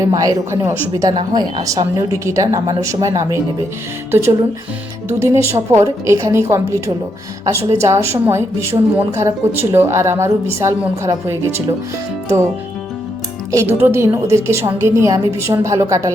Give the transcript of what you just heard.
মায়ের ওখানে অসুবিধা না হয়, আর সামনেও ডিকিটা নামানোর সময় নামিয়ে নেবে। তো চলুন, দুদিনের সফর এখানেই কমপ্লিট হলো। আসলে যাওয়ার সময় ভীষণ মন খারাপ করছিল, আর আমারও বিশাল মন খারাপ হয়ে গেছিলো। তো এই দুটো দিন ওদেরকে সঙ্গে নিয়ে আমি ভীষণ ভালো কাটালাম।